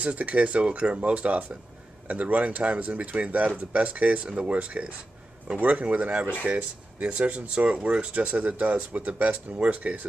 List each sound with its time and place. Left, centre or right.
0.0 s speech: right